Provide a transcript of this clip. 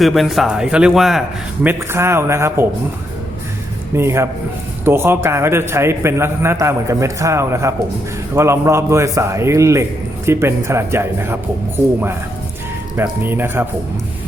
คือเป็นสายเขาเรียกว่าเม็ดข้าวนะครับผม นี่ครับ ตัวข้อกลางก็จะใช้เป็นหน้าตาเหมือนกับเม็ดข้าวนะครับผมแล้วก็ล้อมรอบด้วยสายเหล็กที่เป็นขนาดใหญ่นะครับผมคู่มา แบบนี้นะครับผม